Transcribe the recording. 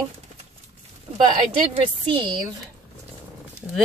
But I did receive